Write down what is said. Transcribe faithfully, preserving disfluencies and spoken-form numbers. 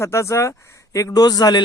खताचा एक डोस झालेला.